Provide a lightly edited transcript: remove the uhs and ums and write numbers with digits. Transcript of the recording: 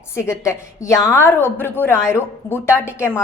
ಸಿಗುತ್ತೆ. ಯಾರು ಒಬ್ರಿಗೂ ರಾಯರು ಬೂಟಾಟಿಕೆ.